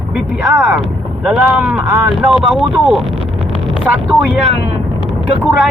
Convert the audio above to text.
BPR dalam law baru tu. Satu yang kekurangan.